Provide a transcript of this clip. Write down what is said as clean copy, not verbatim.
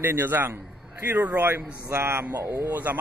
Nên nhớ rằng khi Rolls Royce ra mẫu ra.